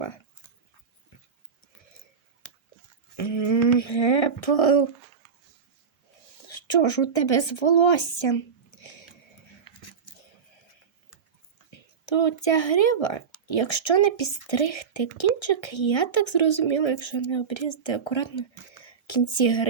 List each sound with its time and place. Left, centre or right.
3.2 s speech: left
4.4 s speech: left
6.5 s a woman's voice: left
11.7 s speech: left